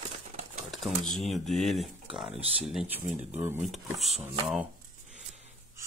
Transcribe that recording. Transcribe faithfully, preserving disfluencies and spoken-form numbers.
Cartãozinho dele, cara, excelente vendedor, muito profissional.